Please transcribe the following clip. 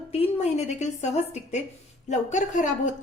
3 महिने देखील सहज टिकते, लवकर खराब होत.